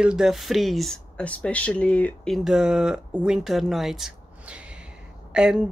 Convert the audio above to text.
The freeze, especially in the winter nights. And